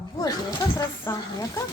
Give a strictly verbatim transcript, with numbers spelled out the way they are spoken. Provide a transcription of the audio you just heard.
Боже, яка краса, яка.